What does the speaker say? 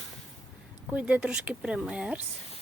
Койде трошки примерз.